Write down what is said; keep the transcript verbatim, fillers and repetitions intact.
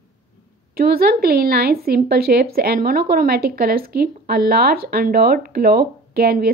Choosing clean lines, simple shapes and monochromatic color scheme, a large undot glow can be.